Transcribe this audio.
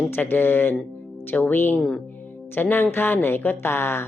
จะเดิน จะวิ่ง จะนั่งท่าไหนก็ตาม